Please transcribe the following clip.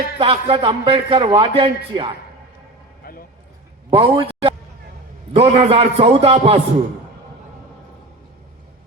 ताकद आंबेडकर वाद्यांची आहे. बहुजन 2014 पासून.